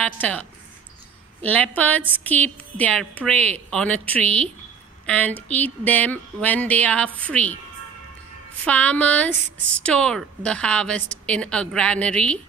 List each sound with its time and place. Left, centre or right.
0.0 s a woman's voice: centre
8.6 s a woman's voice: centre